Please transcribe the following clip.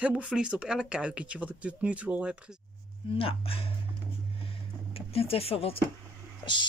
Helemaal verliefd op elk kuikentje wat ik tot nu toe al heb gezien. Nou, ik heb net even wat.